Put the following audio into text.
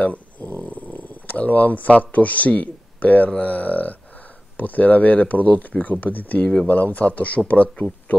Lo hanno fatto sì per poter avere prodotti più competitivi, ma l'hanno fatto soprattutto.